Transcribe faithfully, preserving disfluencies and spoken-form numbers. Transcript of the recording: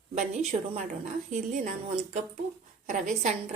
ಬನ್ನಿ ಶುರು ಮಾಡೋಣ. ಇಲ್ಲಿ ನಾನು ಒಂದು ಕಪ್ಪು ರವೆ, ಸಣ್ಣ.